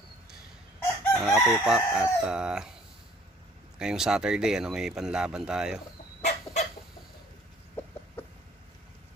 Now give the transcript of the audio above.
Mga katupak, at ngayong Saturday ano, may panlaban tayo.